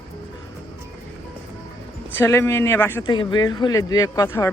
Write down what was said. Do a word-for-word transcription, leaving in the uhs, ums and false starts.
ছেলে মেয়ে নিয়ে বাসা থেকে বের হলে দু এক কথা।